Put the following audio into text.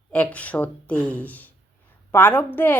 123। পারবদের।